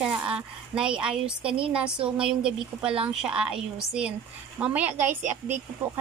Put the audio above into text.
Naiayos kanina. So, ngayong gabi ko pa lang siya aayusin. Mamaya guys, i-update ko po.